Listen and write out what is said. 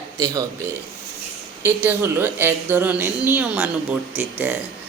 হবে। এটা হলো এক ধরনের নিয়মানুবর্তিতা।